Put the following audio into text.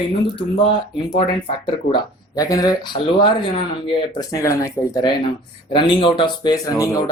ಇನ್ನೊಂದು ತುಂಬಾ important factor ಕೂಡ, ಯಾಕಂದ್ರೆ ಹಲವಾರು ಜನ ನಮಗೆ ಪ್ರಶ್ನೆಗಳನ್ನ ಕೇಳ್ತಾರೆ, ನಮ್ running out of space, running out.